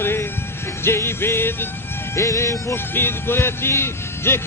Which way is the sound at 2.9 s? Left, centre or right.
Left.